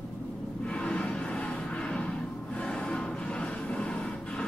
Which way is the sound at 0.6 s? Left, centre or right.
Left.